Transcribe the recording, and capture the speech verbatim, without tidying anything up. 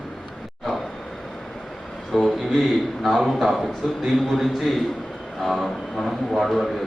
So ఇవి నాలుగు topics. దీని గురించి ఆ, మనం వాడు.